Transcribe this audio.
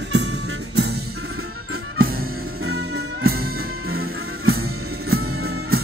(no speech)